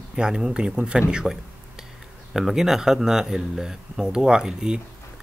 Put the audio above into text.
يعني ممكن يكون فني شوية. لما جينا اخدنا الموضوع الايه؟